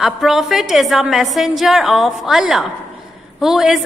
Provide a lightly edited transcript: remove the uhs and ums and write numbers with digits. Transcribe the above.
A prophet is a messenger of Allah who is